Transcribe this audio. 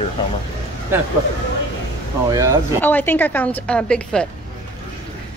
Homer. Oh yeah. That's Oh, I think I found Bigfoot.